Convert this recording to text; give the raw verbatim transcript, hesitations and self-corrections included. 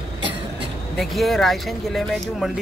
देखिए, रायसेन जिले में जो मंडी।